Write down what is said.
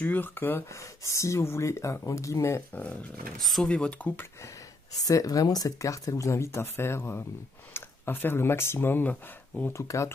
Que si vous voulez, entre guillemets, sauver votre couple, c'est vraiment cette carte, elle vous invite à faire le maximum, ou en tout cas.